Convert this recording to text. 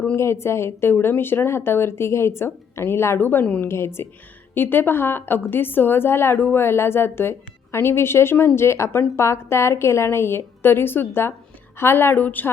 करून घ्यायचे आहे तेवढं मिश्रण हातावरती घ्यायचं आणि लाडू बनवून घ्यायचे. इथे पहा, अगदी सहज हा लाडू वळला जातोय आणि विशेष म्हणजे आपण पाक तयार केला नाहीये तरीसुद्धा हा लाडू छान.